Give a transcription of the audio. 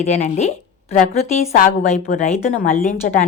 ఇదేనండి ప్రకృతి సాగు వైపు రైతును మళ్లించటానికి.